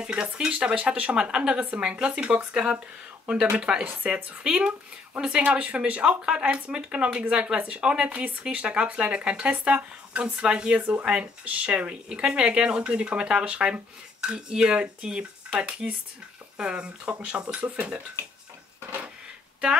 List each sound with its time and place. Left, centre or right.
0.0 s speech: centre